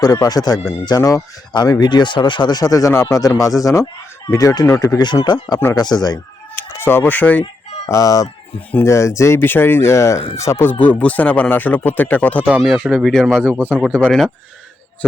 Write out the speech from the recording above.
করে পাশে থাকবেন, যেন আমি ভিডিও ছাড়ার সাথে সাথে যেন আপনাদের মাঝে যেন ভিডিওটি নোটিফিকেশনটা আপনার কাছে যায়। সো অবশ্যই যেই বিষয় সাপোজ বুঝতে না পারেন, আসলে প্রত্যেকটা কথা তো আমি আসলে ভিডিওর মাঝে উপস্থাপন করতে পারি না।